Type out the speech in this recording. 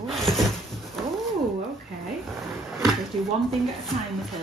Oh, okay. Let's do one thing at a time, Matilda.